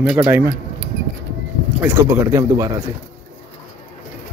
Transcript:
का टाइम है, इसको पकड़ते हैं हम दोबारा से।